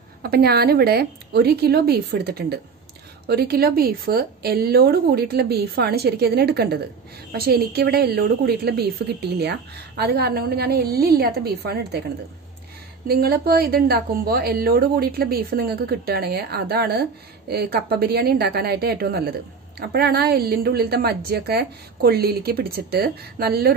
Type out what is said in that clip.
അപ്പം ഞാനിവിടെ 1 kilo beef എടുത്തിട്ടുണ്ട്. 1 കിലോ ബീഫ് എല്ലോട് കൂടിയിട്ടുള്ള ബീഫാണ് ശരിക്കും ഇതിന് എടുക്കേണ്ടത്. പക്ഷെ എനിക്കിവിടെ എല്ലോട് കൂടിയിട്ടുള്ള ബീഫ് കിട്ടിയില്ല. അത് കാരണം കൊണ്ട് ഞാൻ എല്ലില്ലാത്ത ബീഫാണ് എടുത്തേക്കണത്. നിങ്ങളിപ്പോൾ ഇതുണ്ടാക്കുമ്പോൾ എല്ലോട് കൂടിയിട്ടുള്ള ബീഫ് നിങ്ങൾക്ക് കിട്ടുകയാണെങ്കിൽ അതാണ് കപ്പ ബിരിയാണി ഉണ്ടാക്കാനായിട്ട് ഏറ്റവും നല്ലത്. അപ്പോഴാണ് ആ എല്ലിന്റെ ഉള്ളിലത്തെ മജ്ജയൊക്കെ കൊള്ളിയിലേക്ക് പിടിച്ചിട്ട് നല്ലൊരു